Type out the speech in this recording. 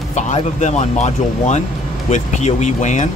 5 of them on module 1 with PoE WAN.